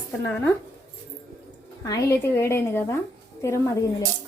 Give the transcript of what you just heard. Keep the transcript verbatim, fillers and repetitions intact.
వేస్తున్నాను. ఆయిల్ అయితే వేడైంది కదా, తిరుమత గింజలు.